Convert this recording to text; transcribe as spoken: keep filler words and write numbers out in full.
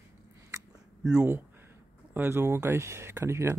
Jo. Also gleich kann ich wieder.